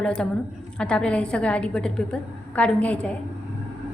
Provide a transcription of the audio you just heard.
होता म्हणून. आता आपल्याला हे सगळं आधी बटर पेपर काढून घ्यायचं आहे.